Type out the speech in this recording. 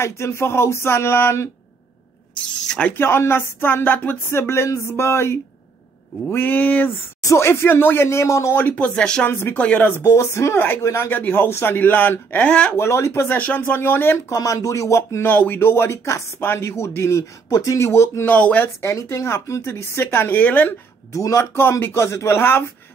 Fighting for house and land. I can understand that with siblings, boy. Ways. So if you know your name on all the possessions because you're just boss, I go in and get the house and the land. Well, all the possessions on your name, come and do the work now. We don't want the Casper and the Houdini. Put in the work now, else anything happen to the sick and ailing, do not come because it will have